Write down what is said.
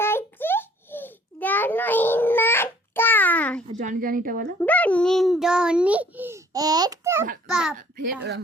আর Johnny জনিটা বলো। Johnny Johnny এটা ফের ওরম।